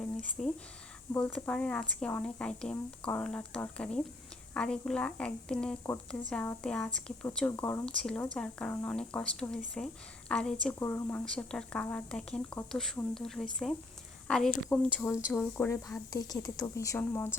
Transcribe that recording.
নিছি। বলতে পারেন আজকে অনেক আইটেম করলার তরকারি। আর এগুলা একদিনে করতে যাওয়াতে আজকে প্রচুর গরম ছিল, যার কারণে অনেক কষ্ট হয়েছে। আর এই যে গরুর মাংসটার কালার দেখেন কত সুন্দর হয়েছে। আর এরকম ঝোল ঝোল করে ভাত দিয়ে খেতে তো ভীষণ মজা।